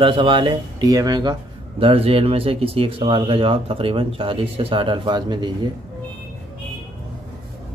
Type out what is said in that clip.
दूसरा सवाल है TMA का, दर्ज ज़ैल में से किसी एक सवाल का जवाब तकरीबन 40 से 60 अल्फाज में दीजिए।